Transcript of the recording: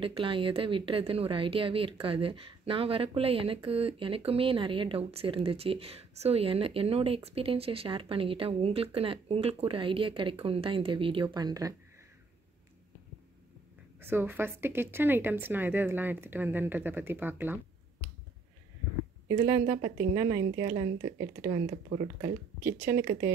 எடுக்கலாம், எதை விட்டுறதுன்னு ஒரு ஐடியாவே இருக்காது. நான் வரக்குள்ளே எனக்குமே நிறைய டவுட்ஸ் இருந்துச்சு. ஸோ என்னோடய எக்ஸ்பீரியன்ஸை ஷேர் பண்ணிக்கிட்டால் உங்களுக்கு ஒரு ஐடியா கிடைக்கும்னு தான் இந்த வீடியோ பண்ணுறேன். So first kitchen items நான் எது எதெல்லாம் எடுத்துகிட்டு வந்தேன்றதை பற்றி பார்க்கலாம். இதெல்லாம் தான் பார்த்திங்கன்னா நான் இந்தியாவிலேருந்து எடுத்துகிட்டு வந்த பொருட்கள். கிச்சனுக்கு.